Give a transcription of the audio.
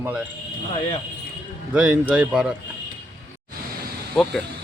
મળે. જય હિન્દ, જય ભારત. ઓકે.